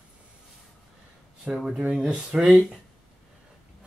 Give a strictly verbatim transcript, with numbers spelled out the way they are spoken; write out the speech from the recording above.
So we're doing this three.